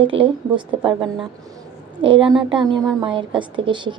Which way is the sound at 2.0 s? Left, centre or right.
Right.